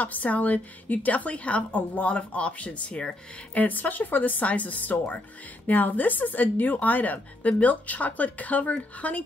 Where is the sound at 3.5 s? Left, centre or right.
Left.